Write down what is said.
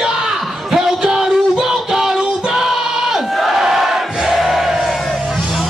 Eu quero ver, eu quero ver!